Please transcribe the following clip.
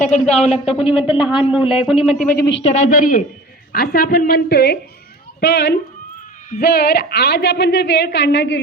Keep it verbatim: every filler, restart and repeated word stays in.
जावं लागतं, कुणी म्हणतं लहान मुलं आहे, कुणी म्हणते माझे मिस्टर आजारी आहे, असं आपण म्हणतोय. पण जर आज आपण जर वेळ काढणार गेलो.